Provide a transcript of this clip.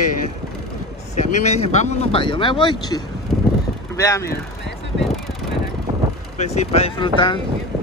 Si a mí me dicen, vámonos, va, yo me voy, chi. Vea, mira. Pues sí, para disfrutar.